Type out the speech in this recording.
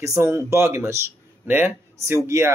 Que são dogmas, né? Seu guia.